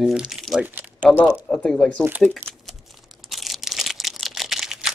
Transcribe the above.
Here. Like, I think it's like so thick.